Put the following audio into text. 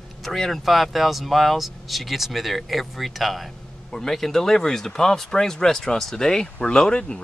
305,000 miles, she gets me there every time. We're making deliveries to Palm Springs restaurants today. We're loaded and